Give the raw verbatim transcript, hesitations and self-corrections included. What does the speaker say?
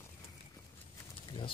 Guess.